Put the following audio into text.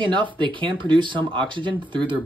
Enough, they can produce some oxygen through their